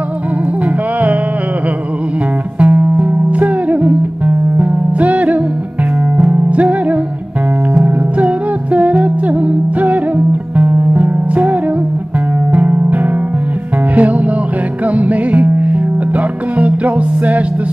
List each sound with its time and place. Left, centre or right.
2.6 s music: right
8.7 s music: right
12.5 s music: right
15.0 s music: right